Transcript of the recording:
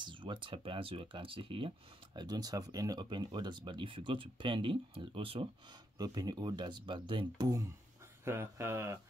This is what happens. As you can see here, I don't have any open orders, but if you go to pending, there's also open orders, but then boom.